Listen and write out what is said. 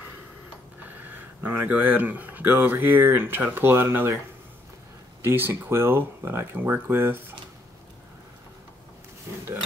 I'm going to go ahead and go over here and try to pull out another decent quill that I can work with. And